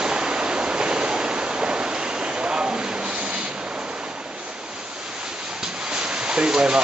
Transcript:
Feet where that.